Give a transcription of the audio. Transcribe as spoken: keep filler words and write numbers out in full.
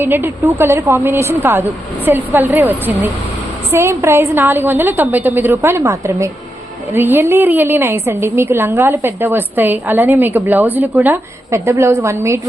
ఏంటంటే two colour combination కాదు, self కలరే వచ్చింది. సేమ్ ప్రైస్ నాలుగు వందల తొంభై తొమ్మిది రూపాయలు మాత్రమే. Really really nice అండి. మీకు లంగాలు పెద్ద వస్తాయి. అలానే మీకు బ్లౌజులు కూడా పెద్ద blouse one metre.